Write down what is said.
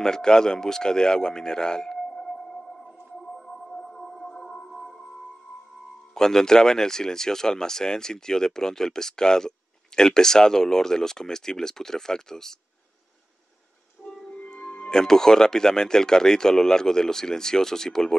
Mercado en busca de agua mineral. Cuando entraba en el silencioso almacén, sintió de pronto el pesado olor de los comestibles putrefactos. Empujó rápidamente el carrito a lo largo de los silenciosos y polvorientos.